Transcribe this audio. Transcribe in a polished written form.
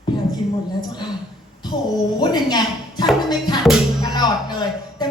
แพรวกินหมดแล้วเจ้าค่ะ โถนั่นไง ฉันน่ะไม่ทันตลอดเลยแต่